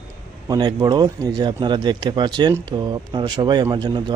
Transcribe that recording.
অনেক বড়, এই যে আপনারা দেখতে পাচ্ছেন। তো আপনারা সবাই আমার জন্য দোয়া।